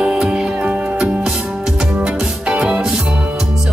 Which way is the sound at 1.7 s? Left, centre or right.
Centre.